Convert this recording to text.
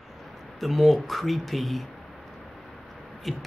The more creepy it